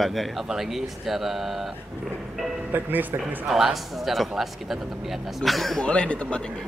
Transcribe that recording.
Ya. Apalagi secara Teknis, teknis. Kelas, secara kelas kita tetap di atas. Duduk boleh di tempat yang kayak.